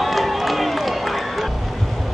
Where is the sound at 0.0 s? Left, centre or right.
Centre.